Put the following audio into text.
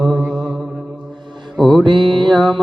ওরে।